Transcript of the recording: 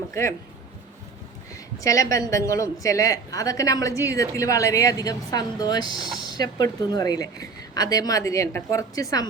നമുക്ക് ചില ബന്ധങ്ങളും ചില അതൊക്കെ നമ്മളെ ജീവിതത്തിൽ വളരെയധികം സന്തോഷപ്പെടുത്തും എന്ന് പറയില്ലേ, അതേമാതിരിയാണ് കേട്ടോ. കുറച്ച്.